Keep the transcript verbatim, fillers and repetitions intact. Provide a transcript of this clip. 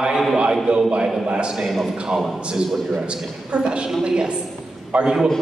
Do I go by the last name of Collins, is what you're asking? Professionally, yes. Are you a